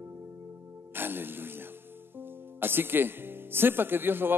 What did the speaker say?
Aleluya. Así que sepa que Dios lo va